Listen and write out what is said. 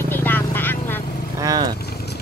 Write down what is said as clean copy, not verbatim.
Đi đàm bà ăn nè. À.